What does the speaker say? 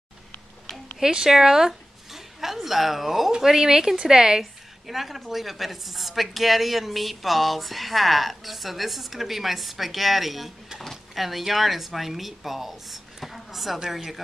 Hey Cheryl. Hello. What are you making today? You're not going to believe it, but it's a spaghetti and meatballs hat. So this is going to be my spaghetti, and the yarn is my meatballs. So there you go.